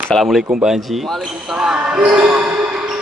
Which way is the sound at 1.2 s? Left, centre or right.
Centre.